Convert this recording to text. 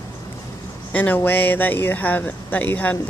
In a way that you hadn't.